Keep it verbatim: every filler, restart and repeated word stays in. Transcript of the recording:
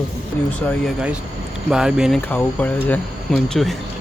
દિવસો આવી ગયા ગાઈસ, બહાર બેને ખાવું પડે છે મંચુરિયન.